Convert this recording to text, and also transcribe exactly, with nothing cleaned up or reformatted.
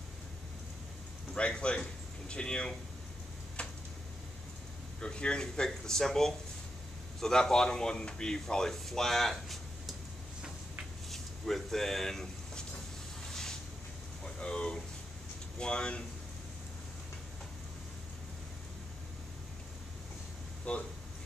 Right click, continue. Go here and you can pick the symbol. So that bottom one would be probably flat within point oh one. So.